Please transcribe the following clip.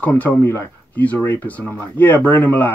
Come tell me like he's a rapist, and I'm like, yeah, burn him alive.